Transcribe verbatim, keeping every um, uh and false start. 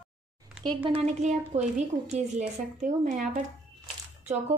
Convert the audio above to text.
Cake बनाने के लिए आप कोई भी कुकीज़ ले सकते हो। मैं यहाँ पर चोको।